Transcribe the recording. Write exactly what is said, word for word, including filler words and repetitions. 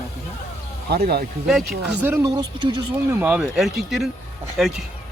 Harbi kızların Belki kızların da orospu çocuğu olmuyor mu abi? Erkeklerin erkek.